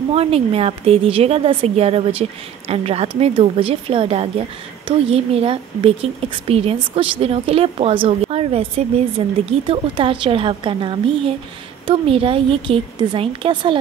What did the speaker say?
Morning में आप दे दीजिएगा 10-11 बजे, एंड रात में 2 बजे फ्लड आ गया। तो ये मेरा बेकिंग एक्सपीरियंस कुछ दिनों के लिए पॉज हो गया। और वैसे भी ज़िंदगी तो उतार चढ़ाव का नाम ही है। तो मेरा ये केक डिज़ाइन कैसा लगा?